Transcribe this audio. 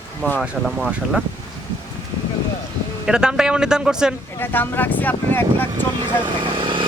মাশাআল্লাহ মাশাআল্লাহ। এটা দামটা কেমন নির্ধারণ করছেন? এটা দাম রাখছি আপনার 1,40,000 টাকা।